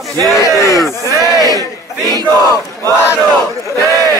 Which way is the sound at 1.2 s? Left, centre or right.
Left.